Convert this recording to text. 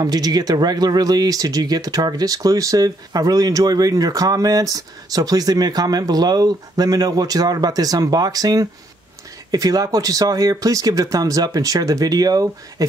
Did you get the regular release? Did you get the Target exclusive? I really enjoy reading your comments, so please leave me a comment below. Let me know what you thought about this unboxing. If you like what you saw here, please give it a thumbs up and share the video. If